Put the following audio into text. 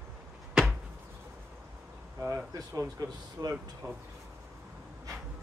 This one's got a sloped hub.